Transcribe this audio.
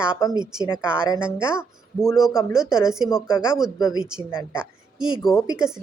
శాపం ఇచ్చిన కారణంగా భూలోకంలో తులసి మొక్కగా ఉద్భవించిందంట. ఈ గోపిక.